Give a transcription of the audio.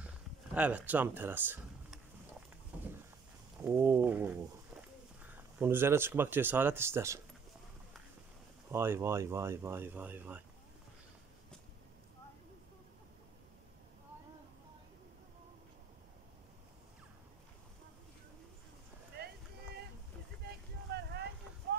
Evet, cam teras. Oo. Bunun üzerine çıkmak cesaret ister. Vay vay vay vay vay vay.